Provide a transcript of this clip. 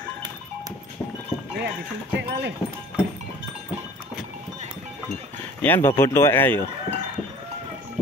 Iya, disuntik lah, Le. Yan babon tuwek kae yo.